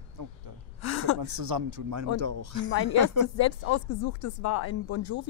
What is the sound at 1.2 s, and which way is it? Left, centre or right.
Speech, right.